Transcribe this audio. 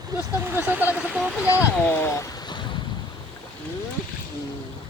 Gustong gusto talaga sa tubig ah. Oh.